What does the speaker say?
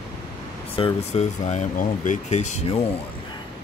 Services. I am on vacation.